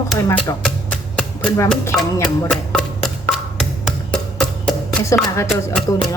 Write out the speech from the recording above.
บ่ค่อยมักดอก เพิ่นว่ามันแข็งยำบ่ได้ ในส่วนมากเขาเจ้าสิเอาตัวนี้เนาะ